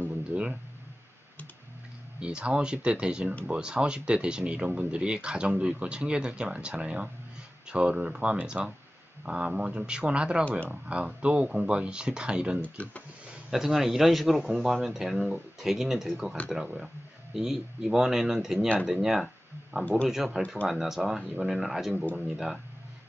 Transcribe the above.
분들, 이 40, 50대 되시는, 뭐 40, 50대 되시는 이런 분들이 가정도 있고 챙겨야 될 게 많잖아요. 저를 포함해서. 아, 뭐 좀 피곤하더라고요. 아, 또 공부하기 싫다 이런 느낌. 여튼간에 이런 식으로 공부하면 되기는 될 것 같더라고요. 이번에는 됐냐 안 됐냐? 아, 모르죠. 발표가 안 나서 이번에는 아직 모릅니다.